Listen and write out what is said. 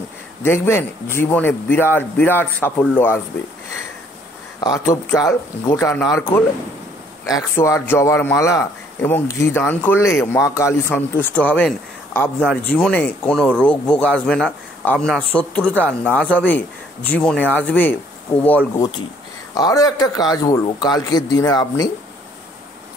দেখবেন জীবনে বিরাট বিরাট সাফল্য আসবে। আতপ চাল, গোটা নারকোল, 108 জবার মালা এবং ঘি দান করলে মা কালী সন্তুষ্ট হবেন। আপনার জীবনে কোনো রোগ ভোগ আসবে না, আপনার শত্রুতা নাশ হবে, জীবনে আসবে প্রবল গতি। আরও একটা কাজ বলবো, কালকের দিনে আপনি